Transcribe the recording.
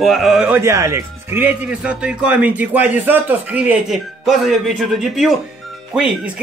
O di Alex. Scrivetevi sotto i commenti qua di sotto, scrivete cosa vi è piaciuto di più. Qui iscrivetevi.